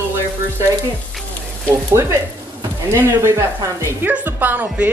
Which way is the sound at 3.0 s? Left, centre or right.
Right.